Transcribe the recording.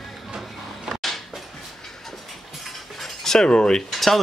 So Rory, tell